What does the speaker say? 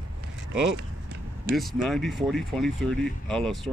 Oh, Miss 90, 40, 20, 30, a la.